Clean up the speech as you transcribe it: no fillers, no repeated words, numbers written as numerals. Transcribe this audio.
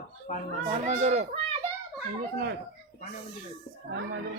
पानमांजर. पानमांजर. पान मांजर.